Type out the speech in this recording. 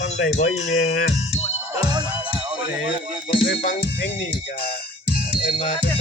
ฟังได้บ่อีแม่ ผู้ใดบ่เคยฟังเพลงนี้ก็เอิ้นว่า